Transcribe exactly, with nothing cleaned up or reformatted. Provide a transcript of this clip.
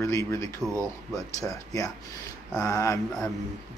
Really, really cool. But uh, yeah, uh, I'm, I'm.